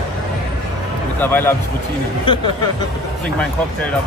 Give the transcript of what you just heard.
Mittlerweile habe ich Routine. Ich trinke meinen Cocktail dabei.